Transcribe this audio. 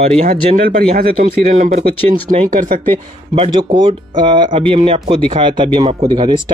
और यहाँ जनरल पर यहाँ से तुम सीरियल नंबर को चेंज नहीं कर सकते, बट जो कोड अभी हमने आपको दिखाया था अभी हम आपको दिखा दें। इस।